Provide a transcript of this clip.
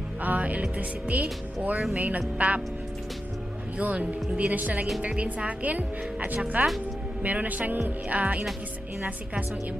Electricity or may nag-tap. Yun, hindi na siya nag-entertain sa akin. At saka, meron na siyang inasikasong iba.